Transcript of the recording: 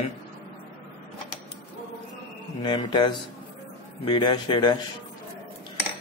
Name it as B dash A dash.